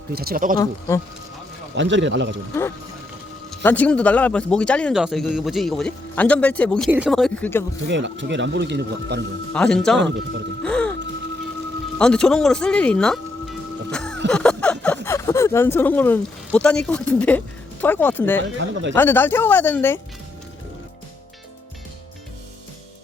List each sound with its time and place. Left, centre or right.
0.1 s speech: right
0.6 s speech: centre
1.7 s speech: right
3.5 s speech: centre
7.9 s speech: right
9.5 s speech: centre
10.6 s music: centre
11.9 s music: centre
14.3 s a sound: centre
15.0 s speech: centre